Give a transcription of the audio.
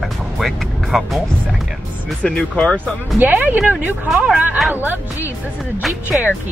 A quick couple seconds. Is this a new car or something? Yeah, you know, new car. I love Jeeps. This is a Jeep Cherokee.